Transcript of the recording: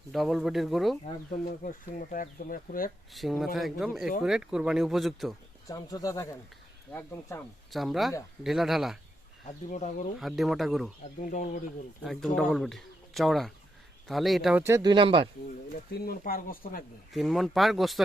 Double বডির গরু। একদম শিং মাথা একদম অ্যাকুরেট। শিং মাথা একদম একুরেট, কুরবানি উপযুক্ত। চামচোদা দেখেন, একদম চাম। চামড়া ঢিলা ঢালা। হাড্ডি মোটা গরু। হাড্ডি মোটা গরু। একদম ডবল বডি গরু। একদম ডবল বডি, চওড়া। তাহলে এটা হচ্ছে 2 নাম্বার। এটা 3 মণ পার গোস্ত রাখবে। 3 মণ পার গোস্ত।